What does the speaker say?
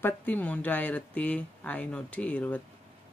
33,520.